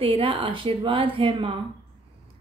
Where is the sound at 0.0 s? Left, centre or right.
Right.